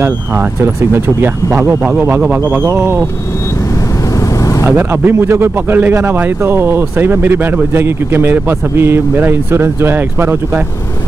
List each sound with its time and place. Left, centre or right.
0.9 s speech: right
2.6 s speech: right
4.6 s speech: right